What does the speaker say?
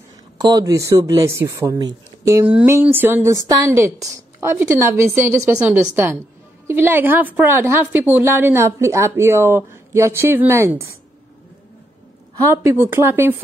God will so bless you for me. It means you understand it. Everything I've been saying, this person understand. If you like, have crowd, have people lauding up your achievements. Have people clapping.